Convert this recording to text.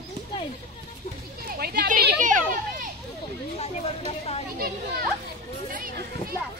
Dikit.